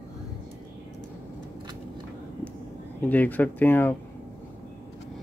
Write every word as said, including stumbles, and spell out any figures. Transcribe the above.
ये देख सकते हैं आप।